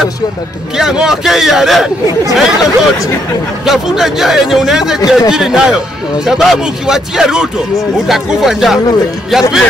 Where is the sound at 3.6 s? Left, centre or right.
Centre.